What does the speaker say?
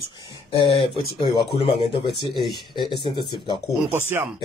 Futhi wakhuluma ngento bethi esensitive kakhulu. Nkosi yami.